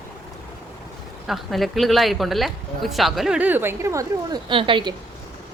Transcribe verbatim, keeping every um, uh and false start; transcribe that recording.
ആ, നല്ല കിളുകളായിരിപ്പുണ്ടല്ലേ? ശകലം ഇട്, ഭയങ്കര മധുരമാണ്. ആ, കഴിക്കേ.